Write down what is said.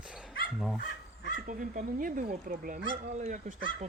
No. Znaczy powiem panu, nie było problemu, ale jakoś tak.